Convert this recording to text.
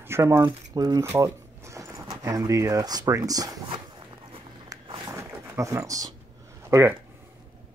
Trim arm, whatever you call it, and the springs. Nothing else. Okay.